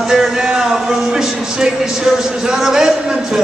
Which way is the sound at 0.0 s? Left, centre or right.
Centre.